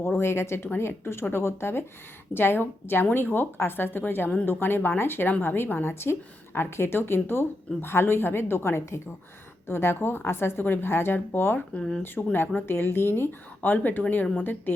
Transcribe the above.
বড় হয়ে গেছে একটুখানি, একটু ছোটো করতে হবে। যাই হোক, যেমনই হোক, আস্তে আস্তে করে যেমন দোকানে বানায় সেরমভাবেই বানাচ্ছি, আর খেতেও কিন্তু ভালোই হবে দোকানের থেকেও। তো দেখো আস্তে আস্তে করে ভাজার পর শুকনো, এখনও তেল দিইনি, অল্প একটুখানি ওর মধ্যে তেল।